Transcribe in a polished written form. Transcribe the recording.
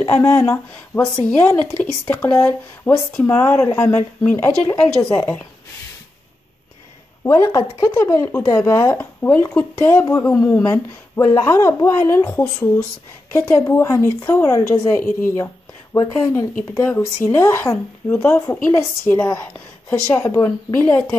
الأمانة وصيانة الاستقلال واستمرار العمل من أجل الجزائر. ولقد كتب الأدباء والكتاب عموما والعرب على الخصوص كتبوا عن الثورة الجزائرية، وكان الإبداع سلاحا يضاف إلى السلاح، فشعب بلا.